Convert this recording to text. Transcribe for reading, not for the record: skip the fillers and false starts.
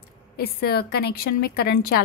इस कनेक्शन में करंट